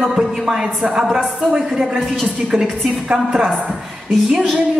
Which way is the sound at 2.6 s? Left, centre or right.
Centre.